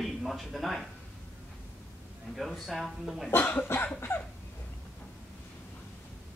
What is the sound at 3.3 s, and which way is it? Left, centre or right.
Cough, left.